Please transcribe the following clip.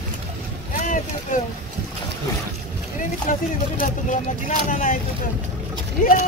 Itu tuh. Ini di sebelah sini tapi udah tenggelam lagi. Nah, itu tuh. Iya.